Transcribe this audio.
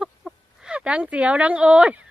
ดังเสียวดังโอย